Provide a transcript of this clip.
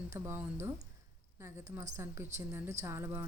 ఎంత బాగుందో. నాకైతే మస్తు అనిపించింది అండి, చాలా బాగుంది.